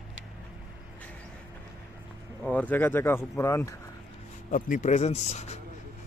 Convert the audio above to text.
और जगह जगह हुक्मरान अपनी प्रेजेंस।